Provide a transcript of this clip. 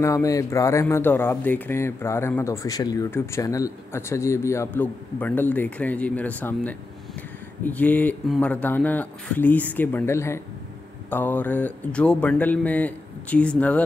नाम है इब्रार अहमद और आप देख रहे हैं Ibrar Ahmed official YouTube channel. अच्छा जी, अभी आप लोग बंडल देख रहे हैं जी मेरे सामने, ये मर्दाना फ्लीस के बंडल हैं और जो बंडल में चीज़ नज़र।